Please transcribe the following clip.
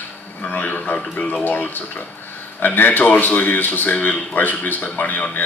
No, you don't have to build the wall, etc. And NATO also, he used to say, well, why should we spend money on